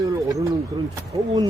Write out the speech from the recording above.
오르는 그런 좋은.